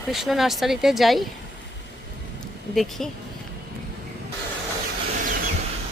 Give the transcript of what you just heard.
কৃষ্ণ নার্সারিতে যাই, দেখি।